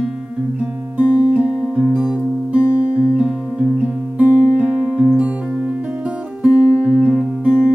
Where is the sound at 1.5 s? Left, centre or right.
Centre.